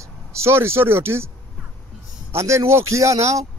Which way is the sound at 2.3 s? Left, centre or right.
Right.